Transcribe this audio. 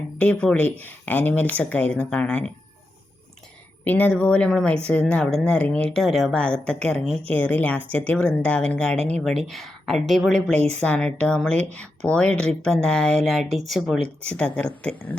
അടിപൊളി ആനിമൽസൊക്കെ ആയിരുന്നു കാണാൻ. പിന്നെ അതുപോലെ നമ്മൾ മൈസൂരിൽ നിന്ന് അവിടെ നിന്ന് ഇറങ്ങിയിട്ട് ഓരോ ഭാഗത്തൊക്കെ ഇറങ്ങി കയറി ലാസ്റ്റത്തെ വൃന്ദാവൻ ഗാർഡൻ. ഇവിടെ അടിപൊളി പ്ലേസാണ് കേട്ടോ. നമ്മൾ പോയ ട്രിപ്പ് എന്തായാലും അടിച്ച് പൊളിച്ച് തകർത്ത്.